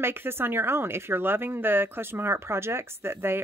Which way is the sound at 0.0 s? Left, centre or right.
Right.